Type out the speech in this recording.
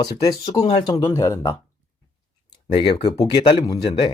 봤을 때 수긍할 정도는 돼야 된다. 네, 이게 그 보기에 딸린 문제인데.